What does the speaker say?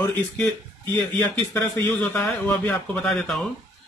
और इसके यह किस तरह से यूज होता है वो अभी आपको बता देता हूँ।